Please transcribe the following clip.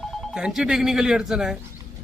त्यांची टेक्निकली अडचण आहे.